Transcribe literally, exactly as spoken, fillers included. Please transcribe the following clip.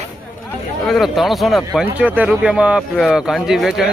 તો મિત્રો, ત્રણસો ને પંચોતેર રૂપિયામાં અ, કાંજી વેચાણી.